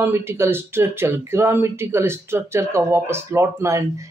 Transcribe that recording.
Grammatical structure का वापस लौटना।